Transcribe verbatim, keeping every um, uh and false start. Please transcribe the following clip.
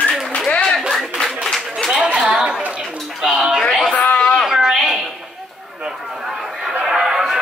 Welcome to Cabaret.